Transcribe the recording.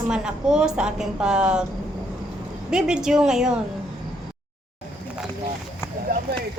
Naman ako sa aking pag bibidyo ngayon.